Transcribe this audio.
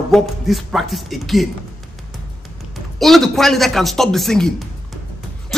Interrupt this practice again. Only the choir leader can stop the singing.